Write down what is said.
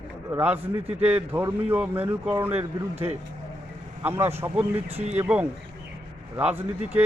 রাজনীতিতে ধর্মীয় মেরুকরণের বিরুদ্ধে আমরা শপথ নিচ্ছি এবং রাজনীতিকে।